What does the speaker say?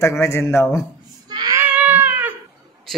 तक मैं जिंदा हूँ।